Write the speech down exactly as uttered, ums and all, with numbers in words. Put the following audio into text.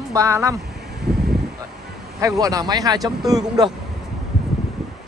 ba lăm, hay gọi là máy hai chấm tư cũng được.